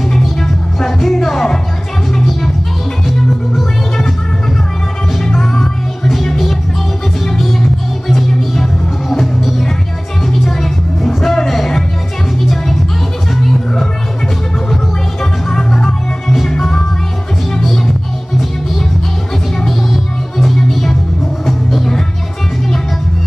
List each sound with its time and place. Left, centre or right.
0.1 s music: centre
5.2 s music: centre
6.0 s music: centre
8.1 s music: centre
13.4 s music: centre
15.4 s music: centre
19.9 s music: centre
20.5 s music: centre